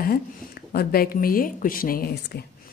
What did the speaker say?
है और बैक में ये कुछ नहीं है इसके।